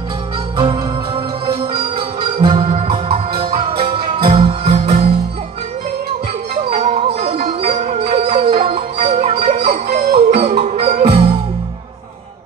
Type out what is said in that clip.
(no speech)